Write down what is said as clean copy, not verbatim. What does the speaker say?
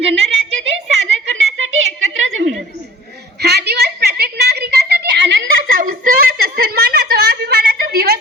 गणराज्य दिन साजरा करण्यासाठी एकत्र जमलो. हा दिवस प्रत्येक नागरिकासाठी आनंदाचा, उत्सवाचा, सन्मानाचा व अभिमानाचा दिवस.